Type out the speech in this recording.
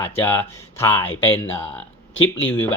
อาจจะถ่ายเป็น คลิปรีวิวแบบ